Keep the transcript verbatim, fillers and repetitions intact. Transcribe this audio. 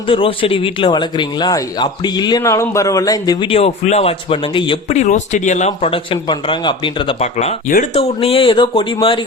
வந்து ரோஸ் செடி வீட்டுல வளர்க்குறீங்களா? அப்படி இல்லைனாலும் பரவாயில்ல, இந்த வீடியோவை ஃபுல்லா வாட்ச் பண்ணுங்க. எப்படி ரோஸ் செடியெல்லாம் ப்ரொடக்ஷன் பண்றாங்க அப்படின்றத பார்க்கலாம். எடுத்த உடனேயே ஏதோ கொடி மாதிரி.